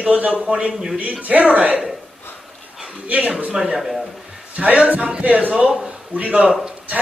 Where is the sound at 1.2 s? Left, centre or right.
Right.